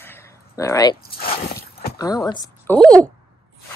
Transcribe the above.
All right. Well, let's... Ooh!